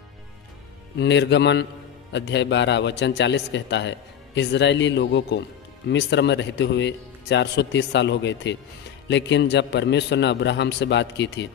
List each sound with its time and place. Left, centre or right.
0.9 s speech: left